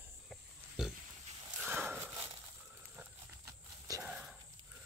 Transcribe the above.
자.